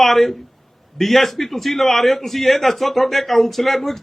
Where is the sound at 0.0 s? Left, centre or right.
Centre.